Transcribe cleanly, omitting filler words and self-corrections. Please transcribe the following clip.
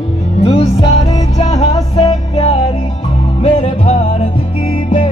तू सारे जहां से प्यारी मेरे भारत की।